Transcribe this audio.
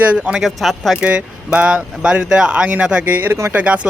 অনেকের ছাদ থাকে বা বাড়িতে আঙিনা থাকে, এরকম একটা গাছ।